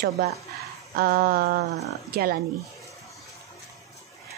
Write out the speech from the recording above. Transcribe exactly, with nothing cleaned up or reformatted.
Coba uh, jalani.